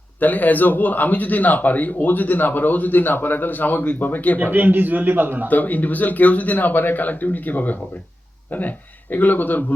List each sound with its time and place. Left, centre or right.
0.2 s a man's voice: left
4.4 s a man's voice: right
5.5 s a man's voice: left
9.1 s speech: left